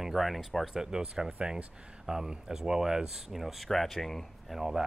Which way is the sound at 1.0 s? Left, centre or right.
Right.